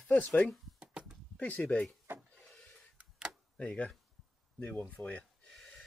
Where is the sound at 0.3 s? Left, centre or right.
Left.